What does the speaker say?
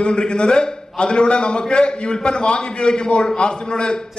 ചെയ്തുകൊണ്ടിരിക്കുന്നത്. അതിലൂടെ നമുക്ക് ഈ ഉൽപ്പന്നം വാങ്ങി ഉപയോഗിക്കുമ്പോൾ RCMനോട്.